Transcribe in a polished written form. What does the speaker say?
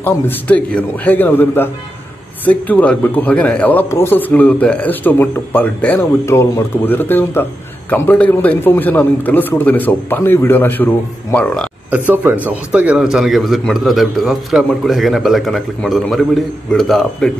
ಆ ಮಿಸ್ಟೇಕ್ ಏನು, ಹೇಗೆ ನಾವು ಇದರಿಂದ ಸೆಕ್ಯೂರ್ ಆಗಬೇಕು, ಹಾಗೆಯೇ ಯಾವೆಲ್ಲ ಪ್ರೋಸೆಸ್ಗಳಿರುತ್ತೆ, ಎಷ್ಟು amount per day ನಾವು ವಿತ್ಡ್ರಾವಲ್ ಮಾಡ್ಕೋಬೋದು ಇರುತ್ತೆ ಅಂತ ಕಂಪ್ಲೀಟ್ ಆಗಿರುವಂಥ ಇನ್ಫಾರ್ಮೇಷನ್ ನಾನು ನಿಮ್ಗೆ ತಿಳಿಸ್ಕೊಡ್ತೀನಿ. ಸೊ ಬನ್ನಿ ವಿಡಿಯೋನ ಶುರು ಮಾಡೋಣ. ಸೊ ಫ್ರೆಂಡ್ಸ್, ಹೊಸದಾಗಿ ಏನಾದ್ರು ಚಾನಲ್ಗೆ ವಿಸಿಟ್ ಮಾಡಿದ್ರೆ ದಯವಿಟ್ಟು ಸಬ್ಸ್ಕ್ರೈಬ್ ಮಾಡ್ಕೊಳ್ಳಿ, ಹಾಗೇನೆ ಬೆಲ್ ಐಕನ್ನ ಕ್ಲಿಕ್ ಮಾಡೋದನ್ನು ಮರಿಬೇಡಿ. ವಿಡಿಯೋದ ಅಪ್ಡೇಟ್.